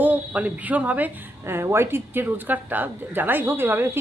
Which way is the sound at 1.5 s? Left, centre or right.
Right.